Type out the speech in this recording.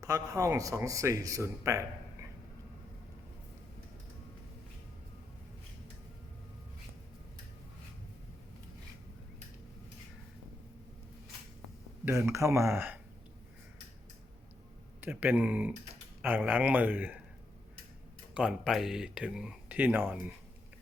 พักห้อง 2408 เดินเข้ามา จะเป็นอ่างล้างมือ ก่อนไปถึงที่นอน